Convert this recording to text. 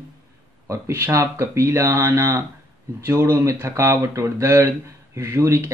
और पेशाब का पीला आना, जोड़ों में थकावट और दर्द, यूरिक।